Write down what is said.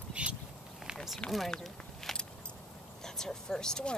Here's a reminder. That's her first one.